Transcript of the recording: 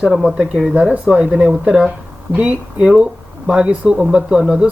ಮೊತ್ತ ಕೇಳಿದ್ದಾರೆ. ಸೊ ಐದನೇ ಉತ್ತರ ಬಿ 7 ಭಾಗಿಸು 9 ಅನ್ನೋದು.